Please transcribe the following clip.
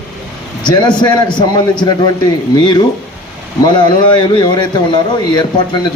జనసేనకు సంబంధించినటువంటి మీరు మన అనునాయులు ఎవరైతే ఉన్నారో ఈ ఏర్పాట్లన్నీ.